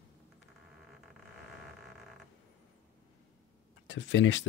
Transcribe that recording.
To finish